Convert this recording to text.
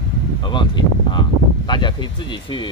问题啊，大家可以自己去。